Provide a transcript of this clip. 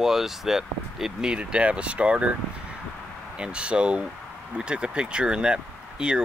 Was that it needed to have a starter, and so we took a picture, and that ear